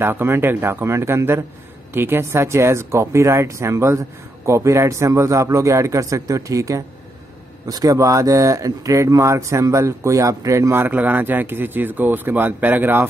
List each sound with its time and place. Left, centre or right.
0.0 s speech: right
10.9 s speech: right